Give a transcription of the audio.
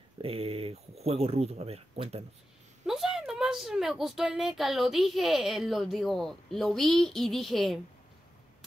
Juego rudo? A ver, cuéntanos. No sé, nomás me gustó el NECA, lo dije, lo digo, lo vi y dije,